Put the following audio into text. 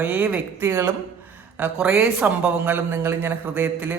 വ്യക്തികളും കുറേ സംഭവങ്ങളും നിങ്ങളിങ്ങനെ ഹൃദയത്തിൽ.